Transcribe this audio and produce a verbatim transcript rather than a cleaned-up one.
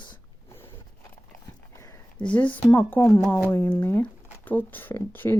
Зі смаком малини. Тут чилі.